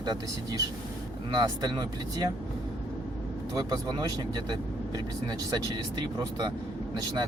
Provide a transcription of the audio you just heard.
Когда ты сидишь на стальной плите, твой позвоночник где-то приблизительно часа через 3 просто начинает.